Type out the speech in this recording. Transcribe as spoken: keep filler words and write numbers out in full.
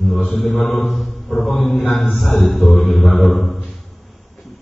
Innovación del valor propone un gran salto en el valor.